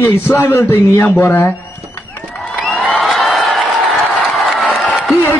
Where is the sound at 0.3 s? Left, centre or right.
Left.